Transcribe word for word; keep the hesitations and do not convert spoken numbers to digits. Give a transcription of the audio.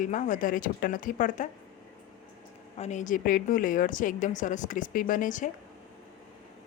તેલમાં વધારે છૂટા નથી પડતા અને જે બ્રેડનું લેયર છે એકદમ સરસ ક્રિસ્પી બને છે.